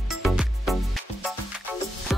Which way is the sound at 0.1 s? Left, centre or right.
Centre.